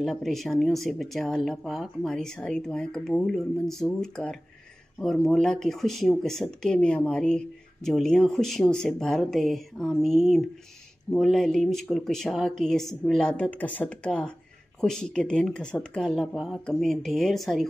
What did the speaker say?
अल्लाह परेशानियों से बचा। अल्लाह पाक हमारी सारी दुआएं कबूल और मंजूर कर और मौला की खुशियों के सदक़े में हमारी झोलियाँ खुशियों से भर दे, आमीन। मौला अली मुश्किल कुशा की इस विलादत का सदका, खुशी के दिन का सदका अल्लाह पाक हमें ढेर सारी।